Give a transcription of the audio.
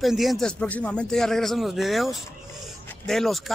Pendientes, próximamente ya regresan los videos de los